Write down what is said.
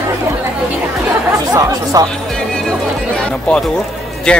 Sesak, sesak. Nampak tu jam.